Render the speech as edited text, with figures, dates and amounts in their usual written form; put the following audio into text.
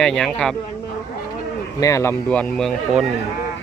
ม่หยังครับ ดวนเมืองพล แม่ลำดวนเมืองพล